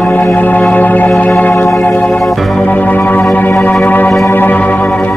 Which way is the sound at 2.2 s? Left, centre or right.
Centre.